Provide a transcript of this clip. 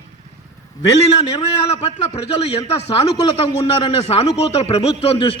వెళ్ళిన నిర్ణయాల పట్ల ప్రజలు ఎంత సానుకూలతంగా ఉన్నారనే సానుకూలత ప్రభుత్వం దృష్టి.